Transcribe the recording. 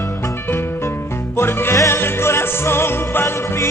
Porque el corazón palpita.